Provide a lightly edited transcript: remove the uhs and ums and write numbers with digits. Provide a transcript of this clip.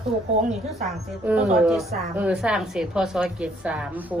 ตูโค้งนี่คือสร้างเสร็จ เออ พ.ศ. 73 เออสร้างเสร็จพ.ศ. 73